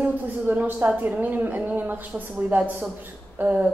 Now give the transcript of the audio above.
O utilizador não está a ter a mínima responsabilidade sobre